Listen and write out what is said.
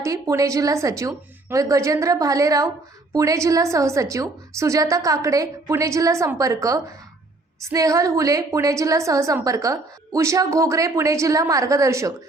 पुणे जिल्हा सचिव, गजेंद्र भालेराव, पुणे जिल्हा सहसचिव, सुजाता काकडे, पुणे जिल्हा संपर्क, स्नेहल हुले, पुणे जिल्हा सहसंपर्क, उषा घोगरे, पुणे जिल्हा मार्गदर्शक.